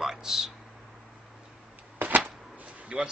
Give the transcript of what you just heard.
Lights. You want